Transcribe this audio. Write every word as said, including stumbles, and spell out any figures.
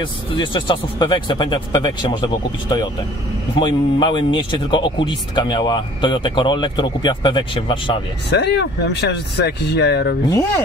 Jest jeszcze z czasów Peweksu. Ja pamiętam, jak w Peweksie można było kupić Toyotę. W moim małym mieście tylko okulistka miała Toyotę Corollę, którą kupiła w Peweksie w Warszawie. Serio? Ja myślałem, że ty sobie jakieś jaja robisz. Nie!